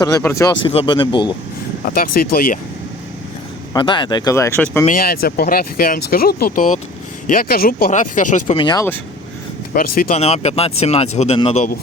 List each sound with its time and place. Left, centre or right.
0.0 s speech: centre
1.8 s speech: left
3.8 s speech: centre
4.9 s speech: left
8.5 s speech: centre
9.7 s speech: left